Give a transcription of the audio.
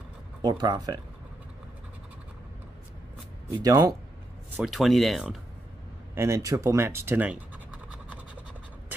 Or profit. We don't, we're 20 down. And then triple match tonight.